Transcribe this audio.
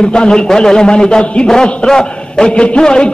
Nel quale l'umanità si prostra e che tu hai.